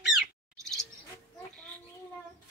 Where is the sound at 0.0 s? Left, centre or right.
Centre.